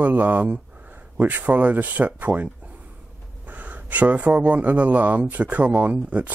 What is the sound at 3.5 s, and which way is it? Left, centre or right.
Speech, right.